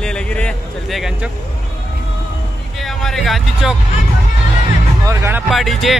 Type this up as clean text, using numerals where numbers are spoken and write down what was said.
लगी रही है, चलते हैं गांधी चौक। ठीक है, हमारे गांधी चौक और गणप्पा डीजे।